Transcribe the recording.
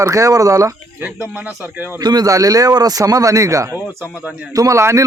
सारखा व्यवहार झाला? एकदम मनासारखं व्यवहार. तुम्ही झालेल्या व्यवहारात समाधानी का? हो, समाधानी आहे. तुम्हाला अनिल.